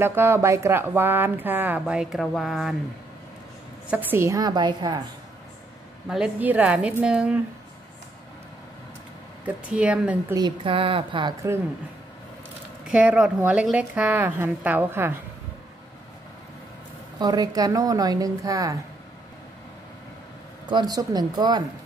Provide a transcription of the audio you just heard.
แล้วก็ใบกระวานค่ะใบกระวาน สัก 4-5 ใบค่ะ เมล็ดยี่หร่านิดนึง กระเทียม1 กลีบค่ะผ่าครึ่ง แครอทหัวเล็กๆค่ะหั่นเต๋าค่ะ ออริกาโน่หน่อยนึงค่ะ ก้อนซุป1 ก้อน